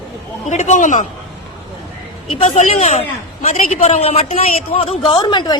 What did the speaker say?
இங்கிட்டு போங்கம்மா. இப்ப சொல்லுங்க, மதுரைக்கு போறவங்கள மட்டும்தான் ஏத்துவோம், அதுவும் கவர்மெண்ட்.